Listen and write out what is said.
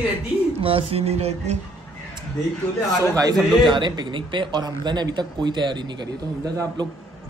रहती, मासी नहीं रहती। देख तो ले। सो गाइस हम लोग जा रहे हैं पिकनिक पे और हमजा ने अभी तक कोई तैयारी नहीं करी है। तो हमजा से आप लोग।